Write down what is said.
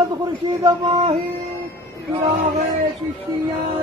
Khurshid Mahi Chirag Chishtian.